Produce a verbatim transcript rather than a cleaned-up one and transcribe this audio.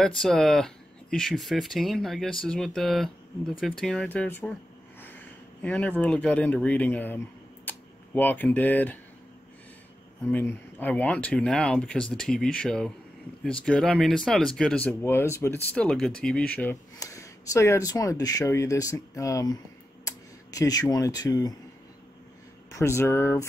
That's uh, issue fifteen, I guess, is what the, the fifteen right there is for. Yeah, I never really got into reading um, Walking Dead. I mean, I want to now because the T V show is good. I mean, it's not as good as it was, but it's still a good T V show. So yeah, I just wanted to show you this um, in case you wanted to preserve.